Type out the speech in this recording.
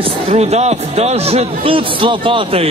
В трудах даже тут с лопатой.